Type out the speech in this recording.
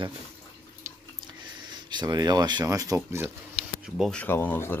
İşte böyle yavaş yavaş toplayacağız. Şu boş kavanozları.